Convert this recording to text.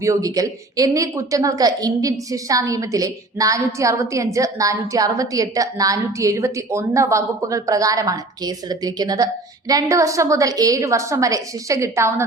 ഉപയോഗിക്കൽ എന്നീ കുറ്റങ്ങൾക്ക് ഇന്ത്യൻ ശിക്ഷാ നിയമത്തിലെ 465, 468, 471 വകുപ്പുകൾ പ്രകാരമാണ് കേസെടുത്തിരിക്കുന്നത്. 2 വർഷം മുതൽ 7 വർഷം വരെ ശിക്ഷ കിട്ടാവുന്ന.